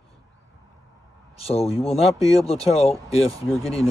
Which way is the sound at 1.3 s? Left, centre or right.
Centre.